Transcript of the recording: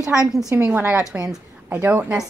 Time consuming when I got twins. I don't necessarily.